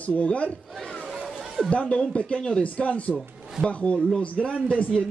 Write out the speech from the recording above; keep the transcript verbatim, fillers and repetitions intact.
Su hogar, dando un pequeño descanso bajo los grandes y